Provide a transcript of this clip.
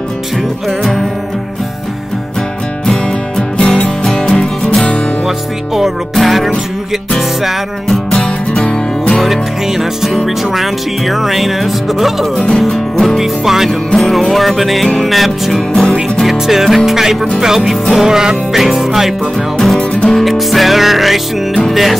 To Earth. What's the orbital pattern to get to Saturn? Would it pain us to reach around to Uranus? Would we find a moon orbiting Neptune? Would we get to the Kuiper Belt before our face hypermelts? Acceleration to